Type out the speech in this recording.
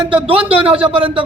2-2 वाजेपर्यंत.